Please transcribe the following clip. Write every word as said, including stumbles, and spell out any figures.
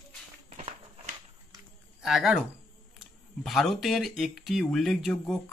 এগারো, ভারতের একটি উল্লেখযোগ্য।